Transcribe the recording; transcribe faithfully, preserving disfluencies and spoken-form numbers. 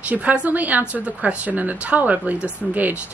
She presently answered the question in a tolerably disengaged